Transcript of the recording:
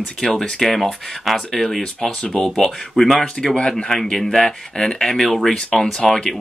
To kill this game off as early as possible, but we managed to go ahead and hang in there, and then Emil Riis on target.